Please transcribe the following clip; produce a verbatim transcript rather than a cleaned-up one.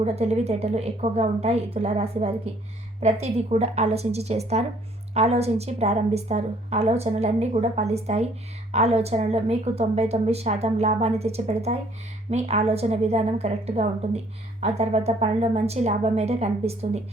కూడా తెలివితేటలు ఎక్కువగా ఉంటాయి తులారాశి వారికి. ప్రతిదీ కూడా ఆలోచించి చేస్తారు, ఆలోచించి ప్రారంభిస్తారు. ఆలోచనలన్నీ కూడా ఫలిస్తాయి. ఆలోచనలు మీకు తొంభై తొమ్మిది శాతం లాభాన్ని తెచ్చిపెడతాయి. మీ ఆలోచన విధానం కరెక్ట్గా ఉంటుంది. ఆ తర్వాత పనిలో మంచి లాభం అయితే కనిపిస్తుంది.